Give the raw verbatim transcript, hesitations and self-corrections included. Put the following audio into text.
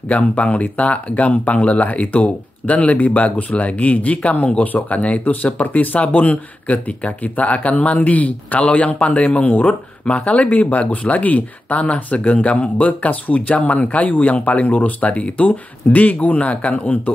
Gampang litak, gampang lelah itu. Dan lebih bagus lagi jika menggosokkannya itu seperti sabun ketika kita akan mandi. Kalau yang pandai mengurut, maka lebih bagus lagi tanah segenggam bekas hujaman kayu yang paling lurus tadi itu digunakan untuk